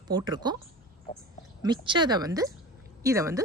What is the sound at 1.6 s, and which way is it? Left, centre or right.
Speech, centre.